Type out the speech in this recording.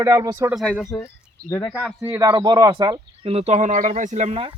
এটা অল্প ছোট সাইজ আছে, যেটা কাটছি এটা আরো বড় আসাল, কিন্তু তখন অর্ডার পাইছিলাম না।